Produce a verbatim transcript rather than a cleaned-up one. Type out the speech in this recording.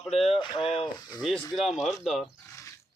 આપણે વીસ ગ્રામ હળદર.